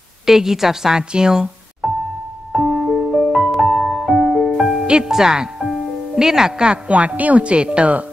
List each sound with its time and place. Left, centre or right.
0.3 s speech: centre
2.5 s music: centre
5.0 s speech: centre
6.9 s speech: right
7.4 s speech: right